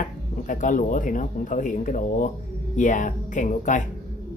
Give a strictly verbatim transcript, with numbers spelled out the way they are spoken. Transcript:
Chúng ta có lũa thì nó cũng thể hiện cái độ già kèn của cây.